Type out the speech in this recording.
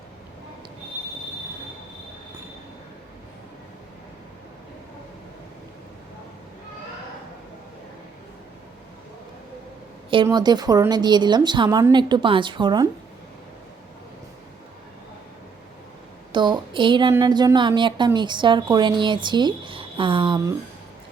এর মধ্যে ফোড়নে দিয়ে দিলাম সামান্য একটু পাঁচ ফোড়ন। তো এই রান্নার জন্য আমি একটা মিক্সচার করে নিয়েছি।